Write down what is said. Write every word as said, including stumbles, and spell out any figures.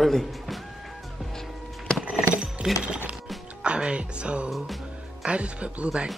Really? All right, so I just put Blue back.